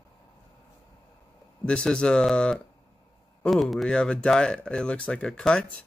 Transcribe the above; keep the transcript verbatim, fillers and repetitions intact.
This is a, oh, we have a die, it looks like a cut.